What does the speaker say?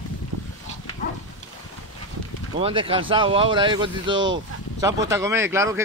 ¿Cómo han descansado ahora, eh? Cuantito se han puesto a comer, claro que.